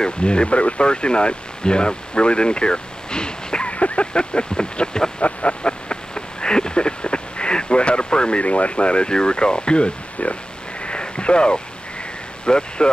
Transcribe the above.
Yeah. But it was Thursday night, and I really didn't care. We had a prayer meeting last night, as you recall. Good. Yes. So, let's.